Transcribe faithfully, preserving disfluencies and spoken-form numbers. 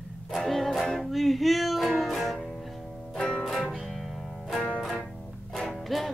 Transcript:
Beverly Hills.